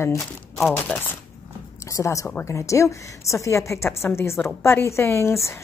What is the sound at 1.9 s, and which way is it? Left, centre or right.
Speech, left.